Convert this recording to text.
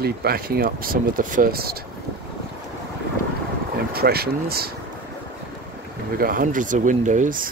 Backing up some of the first impressions. And we've got hundreds of windows.